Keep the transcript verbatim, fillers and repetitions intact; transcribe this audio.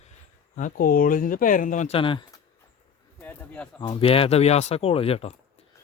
ആ കോളേജിന്റെ പേരെന്താ മച്ചാനെ? ആ, വേദവ്യാസ കോളേജ് കേട്ടോ.